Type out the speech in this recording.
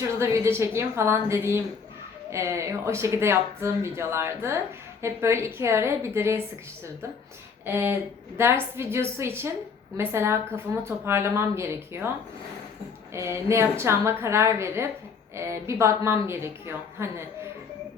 Şurada da video çekeyim falan dediğim, o şekilde yaptığım videolardı. Hep böyle iki araya bir dereye sıkıştırdım. Ders videosu için mesela kafamı toparlamam gerekiyor. Ne yapacağıma karar verip bir bakmam gerekiyor. Hani.